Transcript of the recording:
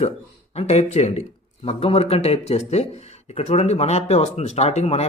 అని టైప్ చేయండి. మగ్గం వర్క్ అని టైప్ చేస్తే ఇక్కడ చూడండి, మన యాపే వస్తుంది. స్టార్టింగ్ మన.